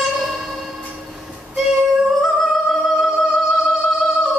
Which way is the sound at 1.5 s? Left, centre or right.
Centre.